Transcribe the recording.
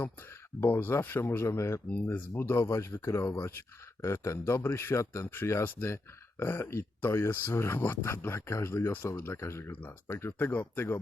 Bo zawsze możemy zbudować, wykreować ten dobry świat, ten przyjazny i to jest robota dla każdej osoby, dla każdego z nas. Także tego.